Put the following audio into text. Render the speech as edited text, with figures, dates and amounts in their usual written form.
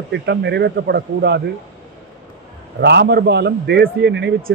திட்டம் நிறைவேற்றப்படக்கூடாது. ராமர் பாலம் தேசிய நினைவு.